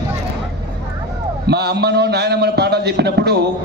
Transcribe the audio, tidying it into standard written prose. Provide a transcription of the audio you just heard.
మా అమ్మను నాయనమ్మను పాఠాలు చెప్పినప్పుడు.